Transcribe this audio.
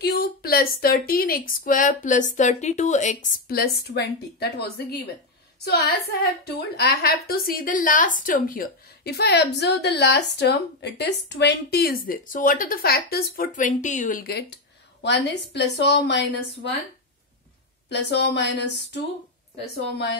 Cube plus 13x square plus 32x plus 20. That was the given. So as I have told, I have to see the last term here. If I observe the last term, it is 20 is there. So what are the factors for 20 you will get? One is plus or minus 1, plus or minus 2, plus or minus